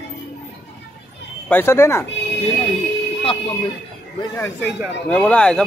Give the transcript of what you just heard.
पैसा देना। मैं ऐसे ही जा रहा हूँ। मैं बोला ऐसा।